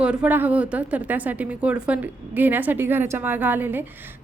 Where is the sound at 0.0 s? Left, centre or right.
Centre.